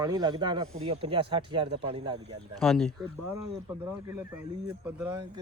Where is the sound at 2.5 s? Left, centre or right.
Centre.